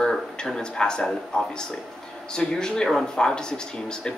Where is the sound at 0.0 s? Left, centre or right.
Centre.